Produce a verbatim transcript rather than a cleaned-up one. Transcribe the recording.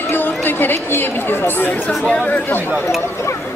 Yoğurt dökerek yiyebiliyoruz.